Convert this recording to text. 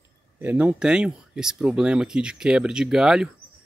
Não tenho esse problema aqui de quebra de galho.